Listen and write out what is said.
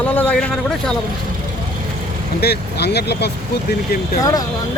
పాలలో తాగినా కానీ కూడా చాలా మంచిది. అంటే అంగట్ల పసుపు దీనికి ఏం తేడా? తేడా.